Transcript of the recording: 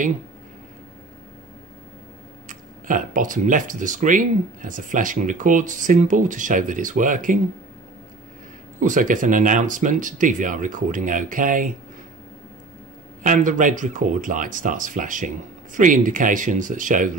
Bottom left of the screen has a flashing record symbol to show that it's working. Also get an announcement, DVR recording OK, and the red record light starts flashing. Three indications that show the